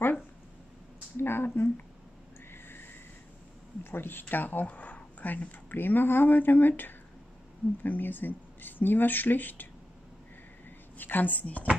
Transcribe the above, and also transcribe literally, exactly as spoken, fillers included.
Vollgeladen, obwohl ich da auch keine Probleme habe damit. Und bei mir sind, ist nie was schlicht. Ich kann es nicht.